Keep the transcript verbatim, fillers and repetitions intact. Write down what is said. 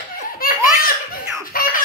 (no speech)